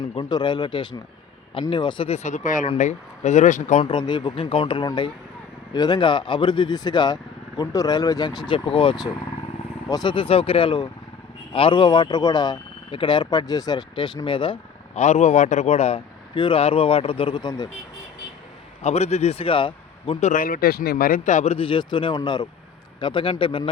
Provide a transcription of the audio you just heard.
Guntur railway station అన్ని వసతి సదుపాయాలు ఉన్నాయి. రిజర్వేషన్ కౌంటర్ ఉంది, బుకింగ్ కౌంటర్లు ఉన్నాయి. ఈ విధంగా అభివృద్ధి దిశగా గుంటూరు రైల్వే జంక్షన్ చెప్పుకోవచ్చు. వసతి సౌకర్యాలు, ఆర్ఓ వాటర్ కూడా ఇక్కడ ఏర్పాటు చేశారు. స్టేషన్ మీద ఆర్ఓ వాటర్ కూడా, pure RO water దొరుకుతుంది. అభివృద్ధి దిశగా గుంటూరు రైల్వే స్టేషన్ని మరింత అభివృద్ధి చేస్తూనే ఉన్నారు. గత కంటే మిన్న.